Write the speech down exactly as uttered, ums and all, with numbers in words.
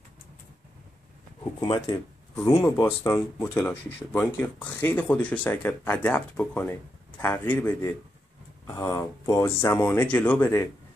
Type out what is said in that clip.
حکومت روم باستان متلاشی شد. با اینکه خیلی خودش رو سعی کرد adapt بکنه، تغییر بده، با زمانه جلو بره.